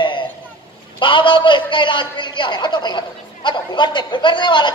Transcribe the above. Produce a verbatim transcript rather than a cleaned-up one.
बाबा को इसका इलाज मिल गया है। हटो भाई हटो हटो, उगरने उगरने वाला।